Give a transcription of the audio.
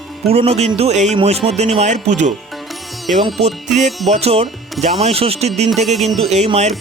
পুরনো কিন্তু এই মহিষমর্দিনী মায়ের পুজো এবং প্রত্যেক বছর জামাই ষষ্ঠীর দিন থেকে কিন্তু এই মায়ের।